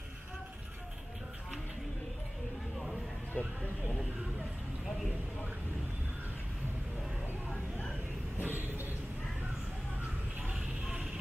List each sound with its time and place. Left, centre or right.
3.4 s a sound: left
8.4 s vehicle: right
10.4 s vehicle: centre